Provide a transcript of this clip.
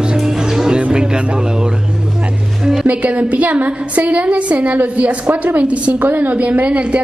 Me encantó la obra. Me quedo en pijama seguirá en escena los días 4 y 25 de noviembre en el Teatro.